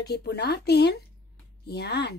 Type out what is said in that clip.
Lagay po natin. Yan.